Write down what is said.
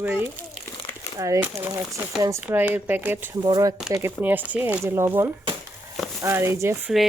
আর এখানে হচ্ছে French ফ্রাইয়ের packet, বড় এক প্যাকেট নিয়ে আসছি। এই যে লবণ, আর এই যে।